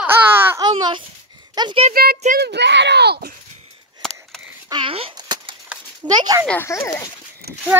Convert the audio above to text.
Ah, almost. Let's get back to the battle. Ah, they kind of hurt.